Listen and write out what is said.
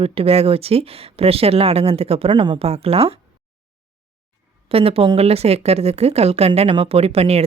விட்டு வேக வச்சு ப்ரெஷர்லாம் அடங்கினதுக்கப்புறம் நம்ம பார்க்கலாம். இப்போ இந்த பொங்கலில் சேர்க்கறதுக்கு கல்கண்டை நம்ம பொடி பண்ணி.